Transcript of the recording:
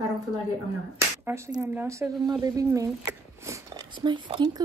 I don't feel like it, I'm not. Actually, I'm downstairs with my baby Mink. It's my stinker.